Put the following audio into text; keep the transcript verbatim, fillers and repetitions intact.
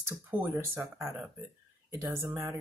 To pull yourself out of it. It doesn't matter.